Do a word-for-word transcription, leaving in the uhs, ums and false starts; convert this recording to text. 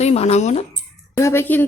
বানাবো না। এভাবে কিন্তু।